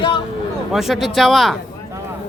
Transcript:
65 চাওয়া।